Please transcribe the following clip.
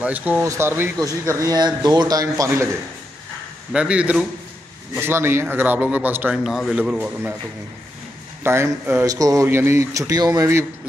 इसको सतार भाई की कोशिश करनी है 2 टाइम पानी लगे। मैं भी इधर हूँ, मसला नहीं है। अगर आप लोगों के पास टाइम ना अवेलेबल हुआ तो मैं तो हूँ। टाइम इसको यानी छुट्टियों में भी।